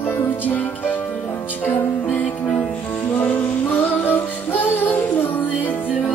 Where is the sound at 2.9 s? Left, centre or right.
Left.